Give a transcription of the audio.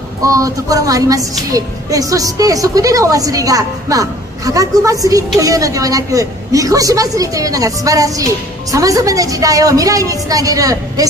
ところもありますし、そしてそこでのお祭りが、科学祭りというのではなく、みこし祭りというのが素晴らしい、さまざまな時代を未来につなげる。